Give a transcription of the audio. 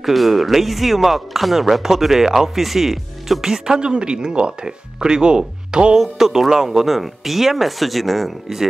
그 lazy 음악 하는 래퍼들의 아웃핏이 좀 비슷한 점들이 있는 것 같아. 그리고 더욱더 놀라운 거는 BMSG는 이제